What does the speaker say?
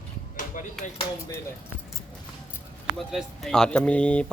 อาจจะมี